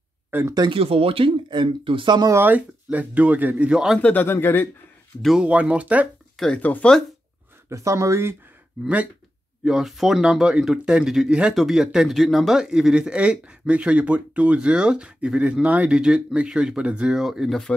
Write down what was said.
And thank you for watching. And to summarize, let's do again. If your answer doesn't get it, do one more step. Okay, so first, the summary, make your phone number into 10 digits. It has to be a 10-digit number. If it is 8, make sure you put 2 zeros. If it is 9 digit, make sure you put a 0 in the first.